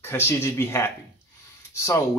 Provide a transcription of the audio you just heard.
Cause she'd just be happy. So